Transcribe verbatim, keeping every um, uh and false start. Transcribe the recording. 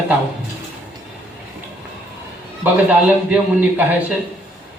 બતાવો. બગદાલભ્ય મુનિ કહે છે.